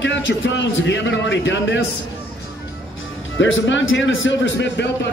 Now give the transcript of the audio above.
Get out your phones if you haven't already done this. There's a Montana Silversmith belt buckle.